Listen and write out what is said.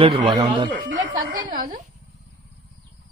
भएन अन्त। ब्लेड छ कि छैन भाउजू?